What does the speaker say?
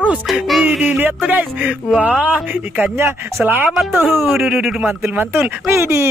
Widih, lihat tuh guys. Wah, ikannya selamat tuh. Duh, duh, duh, mantul-mantul. Widih.